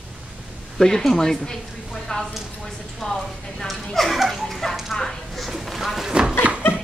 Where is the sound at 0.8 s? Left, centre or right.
Centre.